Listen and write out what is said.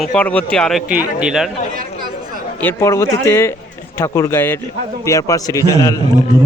পরবর্তী আরও একটি ডিলার, এর পরবর্তীতে ঠাকুরগাঁয়ের spare parts regional.